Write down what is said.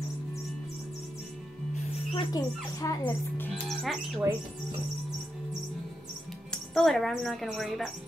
Freaking cat and its cat toy. But whatever, I'm not gonna worry about.